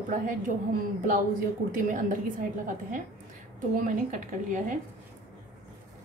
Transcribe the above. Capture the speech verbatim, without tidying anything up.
कपड़ा है जो हम ब्लाउज़ या कुर्ती में अंदर की साइड लगाते हैं, तो वो मैंने कट कर लिया है।